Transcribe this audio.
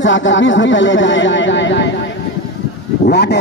आकर 20 रुपए ले जाए। What.